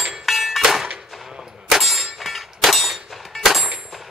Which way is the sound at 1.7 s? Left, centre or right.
Centre.